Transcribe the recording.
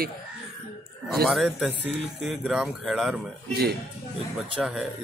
हमारे तहसील के ग्राम खैड़ार में जी एक बच्चा है।